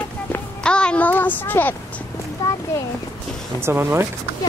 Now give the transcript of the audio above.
Oh, I'm almost tripped. Daddy. Unsa man, Mike?